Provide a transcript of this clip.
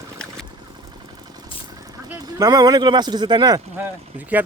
মামা অনেকগুলো মাছ উঠেছে তাই না? হ্যাঁ। কি আর।